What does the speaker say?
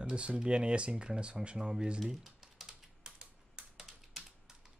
This will be an asynchronous function, obviously.